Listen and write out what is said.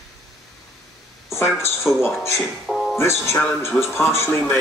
Thanks for watching. This challenge was partially made.